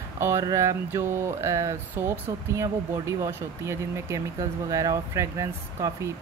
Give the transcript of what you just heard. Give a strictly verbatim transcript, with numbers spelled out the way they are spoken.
और जो सोप्स होती हैं वो बॉडी वॉश होती हैं जिनमें केमिकल्स वगैरह और फ्रेगरेंस काफ़ी।